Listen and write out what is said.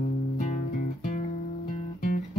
(no speech)